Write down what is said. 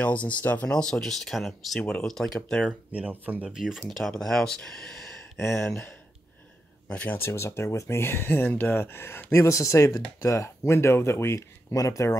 And stuff, and also just to kind of see what it looked like up there, you know, from the view from the top of the house. And my fiance was up there with me, and needless to say, the window that we went up there